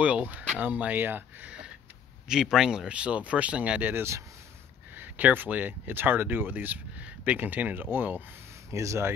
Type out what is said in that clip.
Oil on my Jeep Wrangler. So the first thing I did is carefully, it's hard to do it with these big containers of oil, is I